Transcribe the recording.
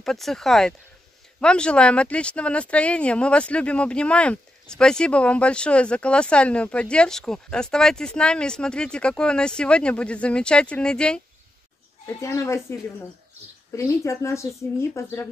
Подсыхает. Вам желаем отличного настроения. Мы вас любим, обнимаем. Спасибо вам большое за колоссальную поддержку. Оставайтесь с нами и смотрите, какой у нас сегодня будет замечательный день. Татьяна Васильевна, примите от нашей семьи поздравления.